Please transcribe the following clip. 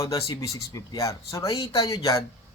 Honda CB650R. So nakikita nyo dyan,